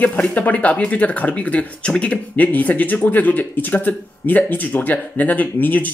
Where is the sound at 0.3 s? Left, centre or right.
Left.